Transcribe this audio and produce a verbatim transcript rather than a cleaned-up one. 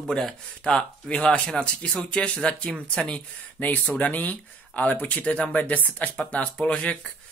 Bude ta vyhlášená třetí soutěž, zatím ceny nejsou daný, ale počítejte, tam bude deset až patnáct položek.